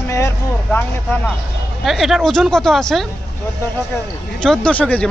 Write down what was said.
মেহেরপুর গাংনী থানা। এটার ওজন কত আছে? 1400 কেজি। 1400 কেজি।